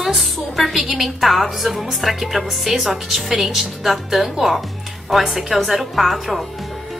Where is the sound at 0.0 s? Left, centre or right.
Centre.